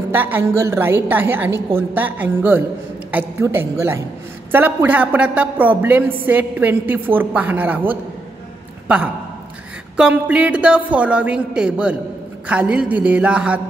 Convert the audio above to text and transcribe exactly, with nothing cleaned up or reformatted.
कोणता angle right आहे आणि कोणता angle acute angle आहे. चला, पुढे आपण आता problem set twenty four पाहणार आहोत. पहा, Complete the following table. खालील दिलेला हा.